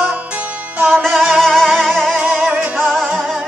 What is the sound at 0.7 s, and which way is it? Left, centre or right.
Music, right.